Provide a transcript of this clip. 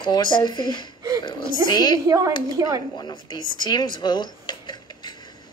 Course, Chelsea. We will see. Lyon, Lyon. One of these teams will.